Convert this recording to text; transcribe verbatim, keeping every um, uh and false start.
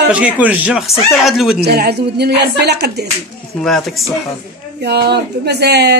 فاش كيكون الجمع خصها حتى لعاد الودنين. حتى لعاد الودنين، ويا ربي لا قداتني. الله يعطيك الصحة. يا ربي مازال.